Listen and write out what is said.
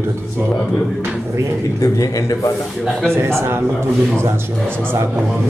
Rien, il devient indépendant. C'est ça l'autonomisation, c'est ça qu'on.